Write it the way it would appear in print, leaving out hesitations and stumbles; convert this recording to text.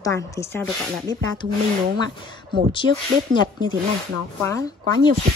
Toàn vì sao được gọi là bếp ga thông minh đúng không ạ? Một chiếc bếp Nhật như thế này nó quá nhiều phụ.